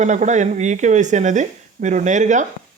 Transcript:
కూడా ఈకేవైసీ అనేది మీరు నేరుగా.